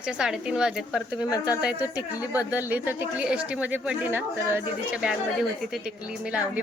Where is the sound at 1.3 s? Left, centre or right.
Centre.